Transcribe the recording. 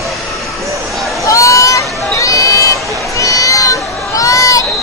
4, 3, 2, 1.